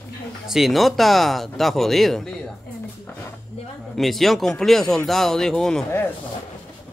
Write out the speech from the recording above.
Si no, está jodido. Misión cumplida, soldado, dijo uno. Eso.